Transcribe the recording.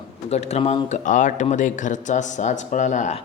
गट क्रमांक 8मध्ये घरचा साज पळाला.